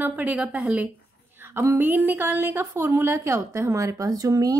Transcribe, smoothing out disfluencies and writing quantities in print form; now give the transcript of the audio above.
पड़ेगा पहले। अब मीन निकालने का फॉर्मूला क्या होता है हमारे पास, जो मीन।